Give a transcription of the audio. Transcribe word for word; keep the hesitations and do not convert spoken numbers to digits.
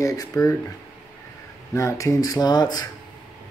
Expert, nineteen slots.